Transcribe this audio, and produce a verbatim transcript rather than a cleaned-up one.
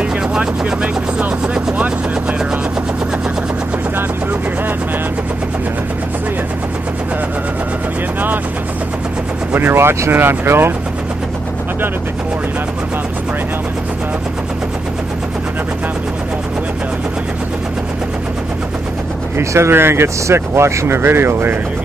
You're gonna watch. You're gonna make yourself sick watching it later on. Every time you move your head, man, Yeah. you can see it. You get nauseous. When you're watching it on film? Yeah. I've done it before. You know, I put them on the spray helmet and stuff. You know, and every time we look out the window, you know, you're seeing that. He said they're gonna get sick watching the video later.